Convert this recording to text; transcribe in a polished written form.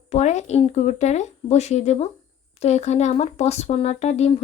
পরে ইনকিউবেটরে বসিয়ে দেব। তো এখানে আমার 55টা ডিম।